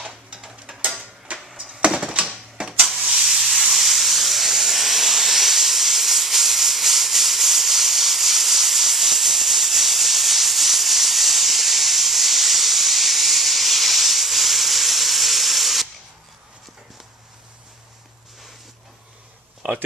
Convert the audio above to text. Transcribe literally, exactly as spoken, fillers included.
Og